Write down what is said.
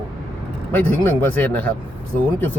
ไม่ถึง 1%นะครับ